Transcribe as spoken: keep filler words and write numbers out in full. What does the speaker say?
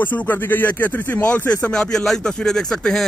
शुरू कर दी गई है। के थ्री सी मॉल से इस समय आप ये लाइव तस्वीरें देख सकते हैं।